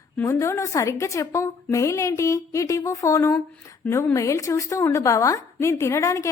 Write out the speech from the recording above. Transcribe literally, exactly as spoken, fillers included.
ముందు నువ్వు సరిగ్గా చెప్పు, మెయిల్ ఏంటి? ఇటివ్వు ఫోను. నువ్వు మెయిల్ చూస్తూ ఉండు బావా, నేను తినడానికి.